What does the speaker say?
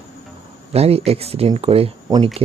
গাড়ি অ্যাক্সিডেন্ট করে অনিকেত।